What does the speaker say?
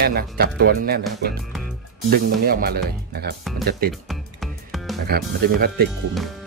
น่นนะจับตัวแน่นๆนะครับ ดึงตรงนี้ออกมาเลยนะครับมันจะติด นะครับมันจะมีพลาสติกคลุมอยู่